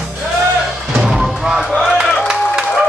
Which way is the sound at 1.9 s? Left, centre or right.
Centre.